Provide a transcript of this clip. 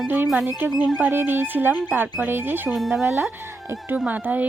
দুই মানিককে ঘুম পাড়িয়ে দিয়েছিলাম। তারপরে এই যে সন্ধ্যাবেলা একটু মাথায়।